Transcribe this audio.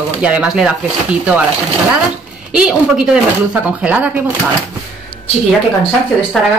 Y además le da fresquito a las ensaladas. Y un poquito de merluza congelada rebozada. Chiquilla, qué cansancio de estar.